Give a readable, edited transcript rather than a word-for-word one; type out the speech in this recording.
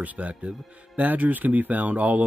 Perspective, badgers can be found all